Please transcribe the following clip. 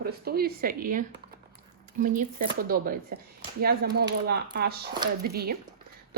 Користуюся, і мені це подобається. Я замовила аж дві.